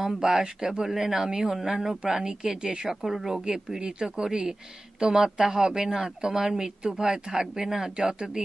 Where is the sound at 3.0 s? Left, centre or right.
Centre.